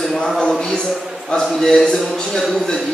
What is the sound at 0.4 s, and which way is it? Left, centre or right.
Speech, centre.